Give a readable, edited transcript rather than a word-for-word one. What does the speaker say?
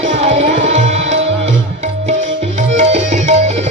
(no speech)